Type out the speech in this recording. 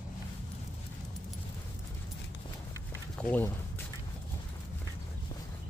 Pulling.